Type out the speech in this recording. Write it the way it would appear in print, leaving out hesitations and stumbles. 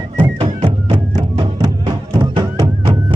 (no speech)